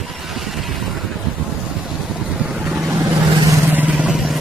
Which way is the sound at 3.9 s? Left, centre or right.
Right.